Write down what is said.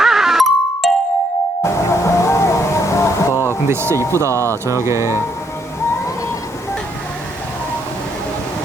와, 근데 진짜 이쁘다, 저녁에.